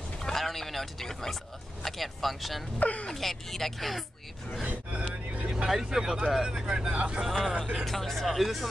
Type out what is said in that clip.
I don't even know what to do with myself. I can't function. I can't eat. I can't sleep. How do you feel about that? It kind of sucks. Is this